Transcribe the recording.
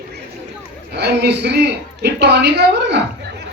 काय मिश्री ही टॉनिक आहे बरं का.